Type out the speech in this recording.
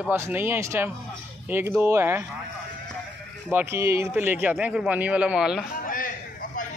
पास नहीं है इस टाइम, एक दो हैं, बाकी ये ईद पे लेके आते हैं कुर्बानी वाला माल ना।